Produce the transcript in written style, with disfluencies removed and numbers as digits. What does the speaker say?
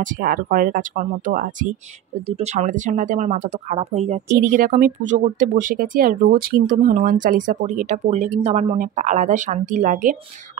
আছে, আর ঘরের কাজকর্ম তো আছেই। তো দুটো সামলাতে সামলাতে আমার মাথা তো খারাপ হয়ে যাচ্ছে। এদিকে দেখো আমি পুজো করতে বসে গেছি, আর রোজ কিন্তু আমি হনুমান চালিসা পড়ি। এটা পড়লে কিন্তু আমার মনে একটা আলাদা শান্তি লাগে।